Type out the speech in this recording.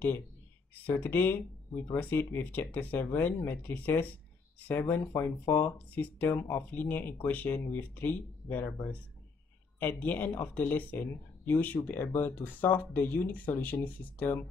Okay, so today we proceed with chapter 7, matrices, 7.4, system of linear equation with three variables. At the end of the lesson, you should be able to solve the unique solution system.